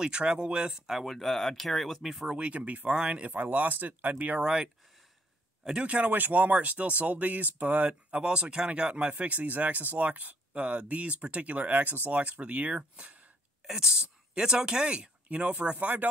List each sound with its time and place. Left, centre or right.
0.0 s speech: centre
0.8 s speech: centre
2.2 s speech: right
5.7 s speech: right
8.2 s speech: centre
13.7 s speech: centre